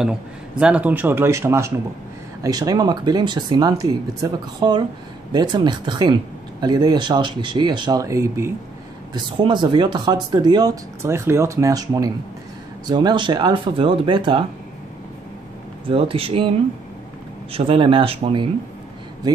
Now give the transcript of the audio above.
לנו. זה הנתון שעוד לא השתמשנו בו. הישרים המקבילים שסימנתי בצבע כחול בעצם נחתכים על ידי ישר שלישי, ישר AB, וסכום הזוויות החד צדדיות צריך להיות 180. זה אומר שאלפא ועוד בטא ועוד 90 שווה ל-180.